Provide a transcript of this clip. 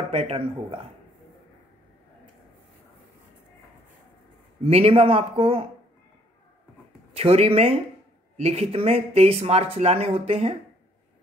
Pattern होगा। Minimum आपको theory में, लिखित में 23 मार्क्स लाने होते हैं।